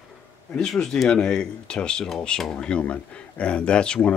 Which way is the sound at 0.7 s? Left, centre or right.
Centre.